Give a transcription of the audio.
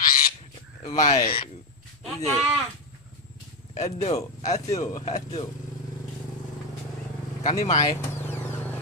Mày cái gì? Ado, ado, ado. Cắn đi mày.